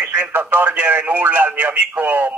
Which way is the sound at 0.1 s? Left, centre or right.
Right.